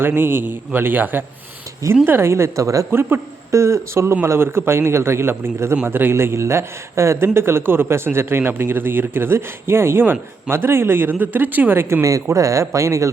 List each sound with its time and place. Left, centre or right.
0.0 s a man's voice: right
2.0 s a man's voice: right
2.9 s a man's voice: right
3.5 s a man's voice: right
12.0 s speech: right